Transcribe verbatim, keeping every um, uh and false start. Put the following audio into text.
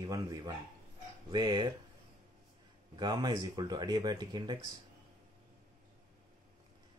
one V one, where gamma is equal to adiabatic index.